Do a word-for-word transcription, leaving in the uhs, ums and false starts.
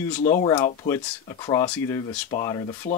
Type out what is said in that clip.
Use lower outputs across either the spot or the flood.